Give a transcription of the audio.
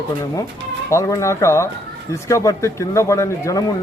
మేము పాల్గొన్నాక ఇసుక పడితే కింద పడని జనము.